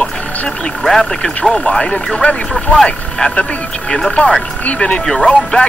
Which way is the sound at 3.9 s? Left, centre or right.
Left.